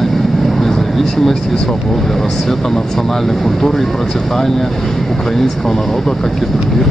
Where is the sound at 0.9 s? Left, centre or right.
Centre.